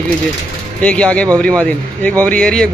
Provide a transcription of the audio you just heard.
लीजिए, एक ही आगे भवरी मादिन, एक भवरी एरी, एक।